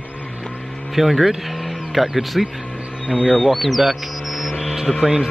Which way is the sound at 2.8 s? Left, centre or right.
Right.